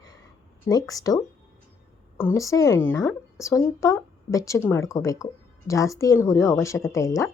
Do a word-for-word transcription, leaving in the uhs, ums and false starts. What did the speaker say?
Next ಹುಣಸೆ ಹಣ್ಣನ್ನ ಸ್ವಲ್ಪ ಬೆಚ್ಚಗೆ ಮಾಡ್ಕೋಬೇಕು, ಜಾಸ್ತಿ ಏನು ಹುರಿಯೋ ಅವಶ್ಯಕತೆ ಇಲ್ಲ.